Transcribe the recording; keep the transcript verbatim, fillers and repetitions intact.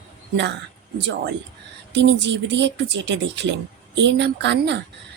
না, জল। তিনি জিভ দিয়ে একটু চেটে দেখলেন। এর নাম কান্না?